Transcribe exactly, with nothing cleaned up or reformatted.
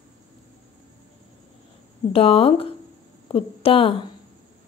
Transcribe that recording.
Dog, कुत्ता।